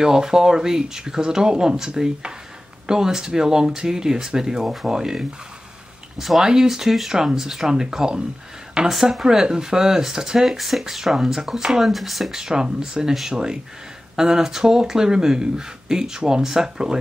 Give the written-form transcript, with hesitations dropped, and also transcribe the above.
Or 4 of each, because I don't want this to be a long tedious video for you. So I use 2 strands of stranded cotton and I separate them first. I take 6 strands, I cut a length of 6 strands initially, and then I totally remove each one separately.